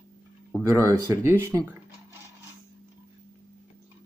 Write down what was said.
Убираю сердечник.